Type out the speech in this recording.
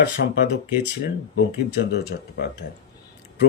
সম্পাদক কে ছিলেন? বঙ্কিমচন্দ্র চট্টোপাধ্যায়।